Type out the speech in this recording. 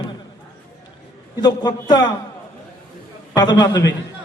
ఇది ఒక కొత్త పదబంధం ఇది.